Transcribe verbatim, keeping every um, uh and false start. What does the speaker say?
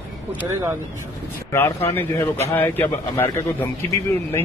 वो चलेगा आगे। इमरान खान ने जो है वो कहा है कि अब अमेरिका को धमकी भी नहीं।